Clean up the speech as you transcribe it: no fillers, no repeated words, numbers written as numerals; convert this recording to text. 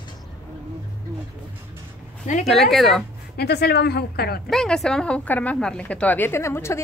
¿No le quedó? No le quedó. Entonces le vamos a buscar otra. Véngase, vamos a buscar más, Marlene, que todavía tiene mucho dinero.